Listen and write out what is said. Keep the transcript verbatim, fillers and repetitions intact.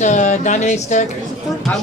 Uh, Dynasty deck.